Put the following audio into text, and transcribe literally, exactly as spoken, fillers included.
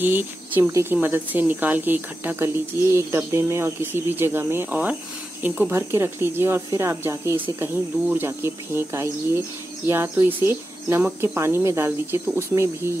ही चिमटे की मदद से निकाल के इकट्ठा कर लीजिए एक डब्बे में और किसी भी जगह में, और इनको भर के रख लीजिए और फिर आप जाके इसे कहीं दूर जाके फेंक आइए, या तो इसे नमक के पानी में डाल दीजिए तो उसमें भी।